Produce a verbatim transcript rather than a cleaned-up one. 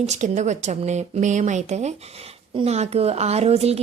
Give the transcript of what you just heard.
నుంచి కిందకు వచ్చాం నే- మేమైతే. నాకు ఆ రోజులకి.